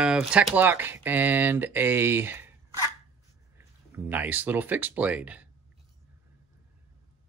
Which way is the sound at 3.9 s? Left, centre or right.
Centre.